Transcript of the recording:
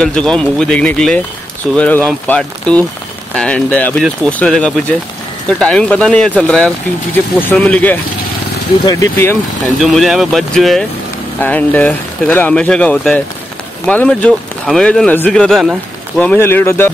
चल चुका हूँ मूवी देखने के लिए, सुबह हम पार्ट 2। एंड अभी जो पोस्टर देखा पीछे, तो टाइमिंग पता नहीं है चल रहा है यार, क्योंकि पीछे पोस्टर में लिखा है 2:30 PM and जो मुझे यहाँ पे बच जो है एंड इधर हमेशा का होता है, मालूम है जो हमेशा जो नज़दीक रहता है ना वो हमेशा लेट होता है।